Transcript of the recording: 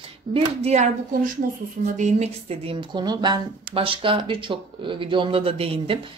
Bir diğer bu konuşma hususunda değinmek istediğim konu, ben başka birçok videomda da değindim.